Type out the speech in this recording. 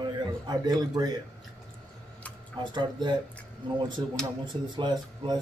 Our Daily Bread. I started that when I went to this last.